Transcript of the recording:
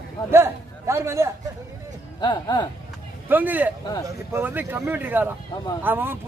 யார் மேல தொங்குது. இப்ப வந்து கம்ப்யூட்டர்காரன் அவன்.